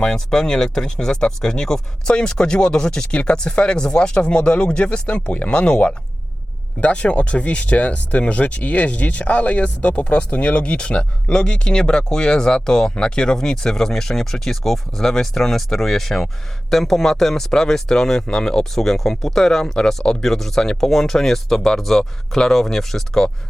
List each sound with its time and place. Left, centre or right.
0.0 s speech: centre
18.7 s speech: centre
20.6 s speech: centre
20.9 s speech: centre